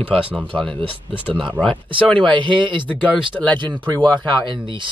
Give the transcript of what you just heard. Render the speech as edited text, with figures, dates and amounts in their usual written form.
Person on the planet that's done that, right? So anyway, here is the Ghost Legend pre-workout in the